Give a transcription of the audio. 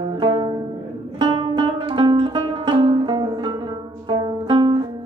(no speech)